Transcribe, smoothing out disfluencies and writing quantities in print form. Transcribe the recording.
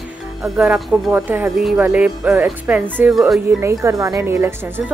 अगर आपको बहुत हैवी वाले एक्सपेंसिव ये नहीं करवाने नेल एक्सटेंशन तो।